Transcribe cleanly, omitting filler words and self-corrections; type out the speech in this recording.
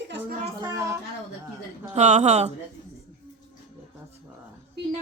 হ্যাঁ হ্যাঁ।